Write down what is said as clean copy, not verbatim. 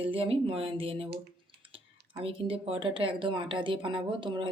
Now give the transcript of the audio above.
দিয়ে আমি ময়ান দিয়ে নেব। আমি কিন্তু পরোটাটা একদম আটা দিয়ে বানাবো, তোমরা।